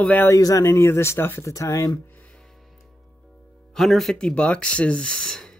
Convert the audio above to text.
Values on any of this stuff at the time. 150 bucks is